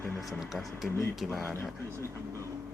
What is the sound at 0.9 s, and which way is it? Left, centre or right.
Speech, left.